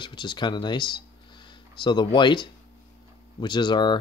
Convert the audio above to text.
Which is kind of nice. So the white, which is our